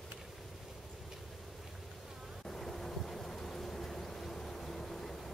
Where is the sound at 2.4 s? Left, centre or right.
Centre.